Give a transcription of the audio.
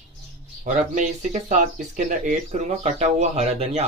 और अब मैं इसी के साथ इसके अंदर ऐड करूंगा कटा हुआ हरा धनिया।